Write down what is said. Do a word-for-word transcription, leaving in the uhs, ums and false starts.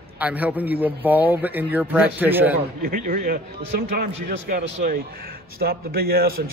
I'm helping you evolve in your practice. Yes, you are. You, you, yeah. Sometimes you just gotta say, stop the B S and